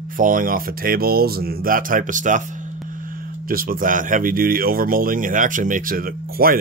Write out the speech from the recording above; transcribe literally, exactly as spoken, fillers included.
falling off of tables and that type of stuff. Just with that heavy duty overmolding, it actually makes it quite